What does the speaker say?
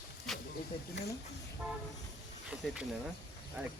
এই সাইডটা না, এই সাইডটা না, আরেকটু।